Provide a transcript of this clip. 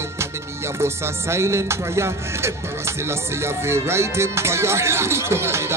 Me a bust a silent prayer. Emperor Selassie have a right empire.